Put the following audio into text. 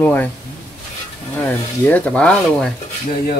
Luôn rồi. Dĩa chà bá luôn rồi.